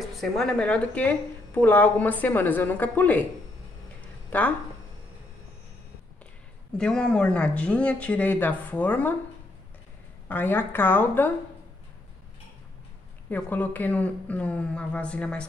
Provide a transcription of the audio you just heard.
Por semana é melhor do que pular algumas semanas. Eu nunca pulei, tá? Deu uma mornadinha, tirei da forma. Aí a calda eu coloquei numa vasilha mais